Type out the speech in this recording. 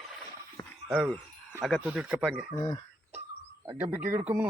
ಹೌದು, ಆಗ ತುದಿಟ್ಕಪ್ಪ ಹಂಗೆ. ಹಗ್ಗ ಬಿಗ್ಗಿ ಹಿಡ್ಕೊಂಬನು.